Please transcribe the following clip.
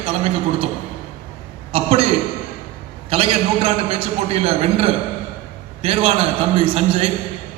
தலைமைக்கு கொடுத்தோம். அப்படி கலைஞர் நூற்றாண்டு பேச்சு போட்டியில வென்று தேர்வான தம்பி சஞ்சய்.